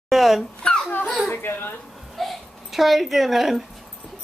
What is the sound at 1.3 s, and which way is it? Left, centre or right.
Speech, left.